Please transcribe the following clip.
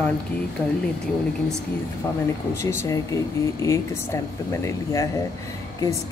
Plant की कर लेती हूँ, लेकिन इसकी इस दफ़ा मैंने कोशिश है कि ये एक स्टेम पे मैंने लिया है कि।